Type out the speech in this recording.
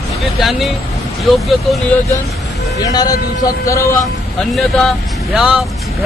की त्यांनी योग्य तो नियोजन येणाऱ्या दिवसात करावा, अन्यथा ह्या.